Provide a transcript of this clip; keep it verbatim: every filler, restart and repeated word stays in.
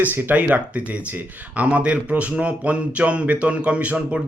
সেটাই রাখতে চেয়েছে। আমাদের প্রশ্ন, পঞ্চম বেতন কমিশন।